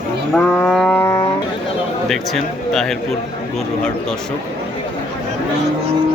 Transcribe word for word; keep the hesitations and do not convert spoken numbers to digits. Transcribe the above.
দেখছেন তাহেরপুর গরুহাট দর্শক।